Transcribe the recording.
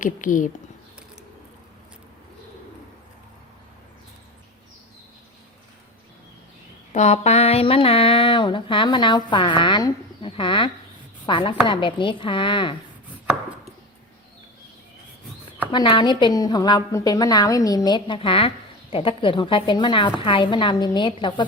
กลีบๆ ต่อไปมะนาวนะคะ มะนาวฝานนะคะ ฝานลักษณะแบบนี้ค่ะ มะนาวนี่เป็นของเรา มันเป็นมะนาวไม่มีเม็ดนะคะ แต่ถ้าเกิดของใครเป็นมะนาวไทยมะนาวมีเม็ดเราก็